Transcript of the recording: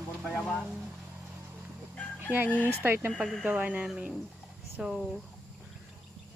Yan, yung start ng paggagawa namin. So,